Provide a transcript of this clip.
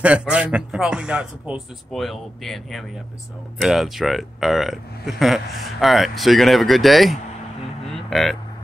But I'm probably not supposed to spoil Dan Hamming episode. Yeah, that's right. All right. All right. So you're going to have a good day? Mm-hmm. All right.